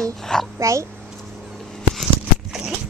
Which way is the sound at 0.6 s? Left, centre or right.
Right.